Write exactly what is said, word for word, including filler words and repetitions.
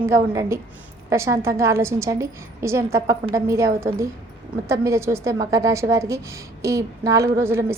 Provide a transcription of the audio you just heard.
ఉండండి, ప్రశాంతంగా ఆలోచించండి. విజయం తప్పకుండా మీదే అవుతుంది. మొత్తం మీద చూస్తే మకర రాశి వారికి ఈ నాలుగు రోజులు.